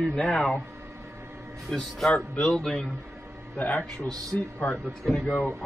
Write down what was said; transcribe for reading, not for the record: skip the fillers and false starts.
Do now is start building the actual seat part that's going to go